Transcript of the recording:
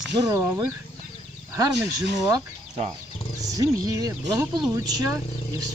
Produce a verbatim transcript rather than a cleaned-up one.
Здорових, гарних жінок, Так. сім'ї, благополуччя і.